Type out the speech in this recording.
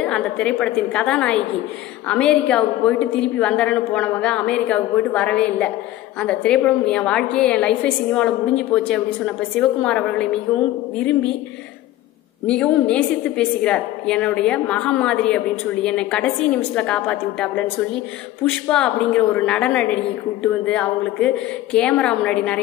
அந்த திரைப்படத்தின் கதாநாயகி அமெரிக்காவுக்கு போயிட்டு திருப்பி வந்துறேன்னு போனவங்க அமெரிக்காவுக்கு போயிட்டு வரவே இல்லை. அந்த திரைப்படம் என் வாழ்க்கையே என் லைஃபே சினிமாவில் முடிஞ்சு போச்சு அப்படின்னு சொன்னப்போ சிவகுமார் அவர்களை மிகவும் விரும்பி மிகவும் நேசித்து பேசுகிறார். என்னுடைய மக மாதிரி அப்படின்னு சொல்லி என்னை கடைசி நிமிஷத்தில் காப்பாற்றி விட்டாப்லன்னு சொல்லி புஷ்பா அப்படிங்கிற ஒரு நடன நடிகை கூப்பிட்டு வந்து அவங்களுக்கு கேமரா முன்னாடி நிறைய.